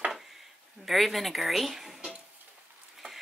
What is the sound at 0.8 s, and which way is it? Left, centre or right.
Speech, centre.